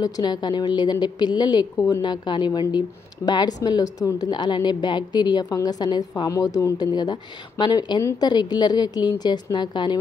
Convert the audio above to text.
వచ్చినా కానివ్వండి, లేదంటే పిల్లలు ఎక్కువ ఉన్నా కానివ్వండి, బ్యాడ్ స్మెల్ వస్తూ ఉంటుంది. అలానే బ్యాక్టీరియా, ఫంగస్ అనేది ఫామ్ అవుతూ ఉంటుంది కదా. మనం ఎంత రెగ్యులర్గా క్లీన్ చేసినా కానివ్వండి.